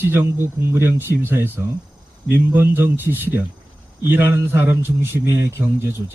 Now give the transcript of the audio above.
정부 국무령 취임사에서 민본정치 실현, 일하는 사람 중심의 경제조직,